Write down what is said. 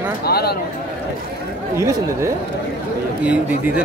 என்ன சொன்னது? இது.